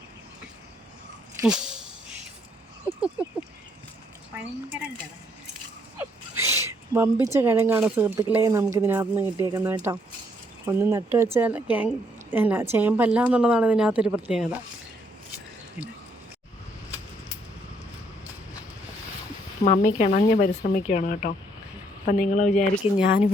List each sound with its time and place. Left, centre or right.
1.4 s a sound: centre
3.2 s a woman's voice: centre
6.0 s a woman's voice: centre
19.6 s speech: left
22.8 s a woman's voice: centre